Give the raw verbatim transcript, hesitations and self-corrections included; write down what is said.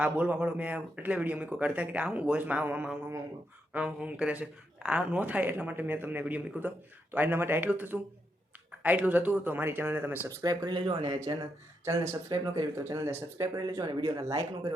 આ બોલવા વાળો મેં એટલે વિડીયો મૂક્યો કરતા કે આ હું વોઇસમાં આમ આમ આમ આમ આમ આમ આમ કરે છે, આ ન થાય એટલા માટે મેં તમને વિડીયો મૂક્યો હતો. તો આજના માટે આટલું જ હતું, આટલું જ હતું. તો મારી ચેનલને તમે સબસ્ક્રાઈબ કરી લેજો અને ચેનલ ચેનલને સબસ્ક્રાઈબ ન કરી તો ચેનલને સબસ્ક્રાઈબ કરી લેજો અને વિડીયોને લાઇક ન કરી.